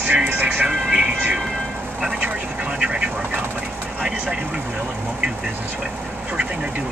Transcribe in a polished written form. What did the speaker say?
Sirius XM 82. I'm in charge of the contracts for our company. I decide who we will and won't do business with. First thing I do.